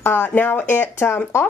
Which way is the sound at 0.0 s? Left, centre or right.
Left.